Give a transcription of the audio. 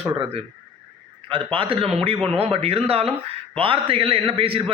சொல்கிறது, அது பார்த்துட்டு நம்ம முடிவு பண்ணுவோம். பட் இருந்தாலும் வார்த்தைகளில் என்ன பேசியிருப்பார்.